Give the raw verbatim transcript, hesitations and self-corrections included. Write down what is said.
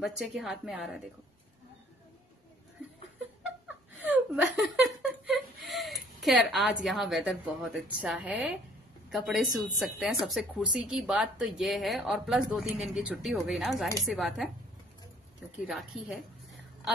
बच्चे के हाथ में आ रहा है देखो। खैर आज यहाँ वेदर बहुत अच्छा है, कपड़े सूख सकते हैं, सबसे खुशी की बात तो ये है। और प्लस दो तीन दिन की छुट्टी हो गई ना, जाहिर सी बात है क्योंकि राखी है।